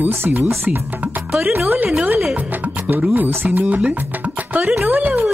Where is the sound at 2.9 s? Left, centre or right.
Right.